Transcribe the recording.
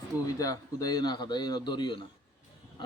কবিতা কুদাইও না, খাদাইও না, ধরিও না।